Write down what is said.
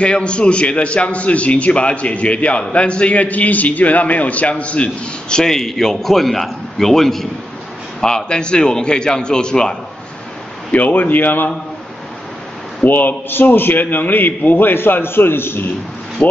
可以用数学的相似型去把它解决掉的，但是因为梯形基本上没有相似，所以有困难，有问题。啊，但是我们可以这样做出来，有问题了吗？我数学能力不会算瞬时。我。